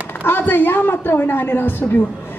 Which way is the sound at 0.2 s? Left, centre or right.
Left.